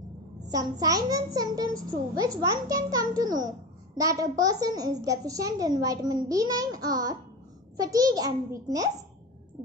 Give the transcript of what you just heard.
Some signs and symptoms through which one can come to know that a person is deficient in vitamin B9 are fatigue and weakness,